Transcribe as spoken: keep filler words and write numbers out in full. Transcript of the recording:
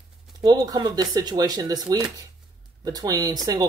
What will come of this situation this week between single